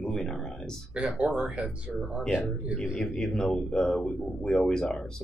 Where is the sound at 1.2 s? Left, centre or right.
Centre.